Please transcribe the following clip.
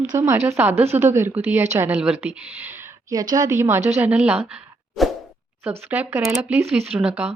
तुमचं माझ्या साधंसुधं घरगुती या चॅनलवरती. याच्या आधी माझ्या चॅनलला सबस्क्राईब करायला प्लीज विसरू नका.